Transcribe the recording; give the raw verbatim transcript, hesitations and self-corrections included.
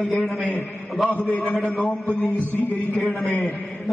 നൽകണമേ. അല്ലാഹുവേ, ഞങ്ങളുടെ നോമ്പ് നീ സ്വീകരിക്കണമേ.